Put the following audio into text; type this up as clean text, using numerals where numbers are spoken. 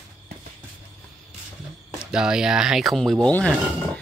Đời 2014 ha.